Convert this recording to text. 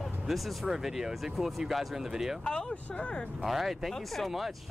This is for a video. Is it cool if you guys are in the video? Oh, sure. All right, thank you so much.